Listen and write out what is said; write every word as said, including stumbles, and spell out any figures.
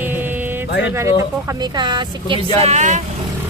Bayad So, ganito po. Po kami kasikip sa Komedyante.